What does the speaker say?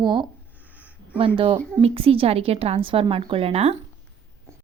ಒಂದು ಮಿಕ್ಸಿ ಜಾರಿಗೆ ಟ್ರಾನ್ಸ್ಫರ್ ಮಾಡ್ಕೊಳ್ಳೋಣ.